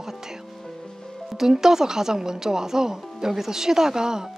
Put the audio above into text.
같아요. 눈 떠서 가장 먼저 와서 여기서 쉬다가.